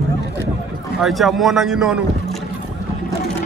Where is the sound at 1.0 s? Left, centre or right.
Centre.